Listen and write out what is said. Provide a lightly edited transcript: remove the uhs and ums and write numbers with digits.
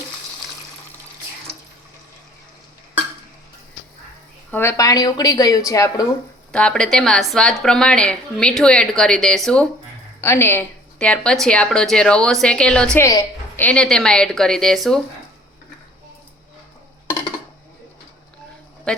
હવે પાણી ઉકળી ગયું છે આપણું, તો આપણે તેમાં સ્વાદ પ્રમાણે મીઠું એડ કરી દઈશું અને ત્યાર પછી આપણો જે રવો શેકેલો છે એને તેમાં એડ કરી દઈશું.